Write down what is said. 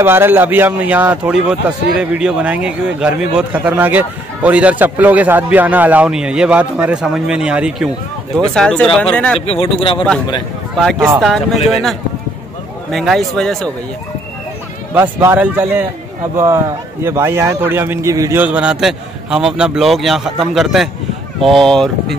बहरहाल अभी हम यहाँ थोड़ी बहुत तस्वीरें वीडियो बनाएंगे क्योंकि गर्मी बहुत ख़तरनाक है और इधर चप्पलों के साथ भी आना अलाउ नहीं है। ये बात हमारे समझ में नहीं आ रही क्यों। 2 साल से बंद है ना, जबकि फोटोग्राफर घूम रहे हैं पाकिस्तान में जो है ना, महंगाई इस वजह से हो गई है। बस बहरहाल चलें, अब ये भाई आए थोड़ी हम इनकी वीडियोस बनाते हैं, हम अपना ब्लॉग यहाँ ख़त्म करते हैं और।